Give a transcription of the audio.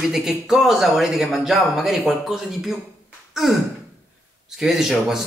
Vedete che cosa volete che mangiamo, magari qualcosa di più. Scrivetecelo qua.